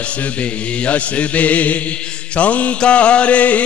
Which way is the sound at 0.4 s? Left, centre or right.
Left.